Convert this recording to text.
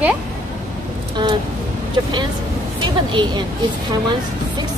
Japan's 7 a.m. is Taiwan's 6.